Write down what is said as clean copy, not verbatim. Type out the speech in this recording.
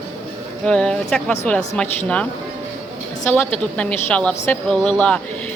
Ця квасоля смачна. Салати тут намішала, все полила.